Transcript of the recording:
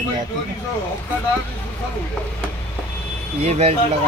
नहीं आती। ये बेल्ट लगा।